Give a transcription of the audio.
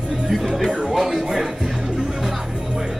Youth and vigor will always win.